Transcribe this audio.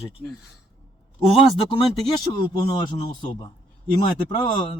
У вас документи є, що ви уповноважена особа? І маєте право.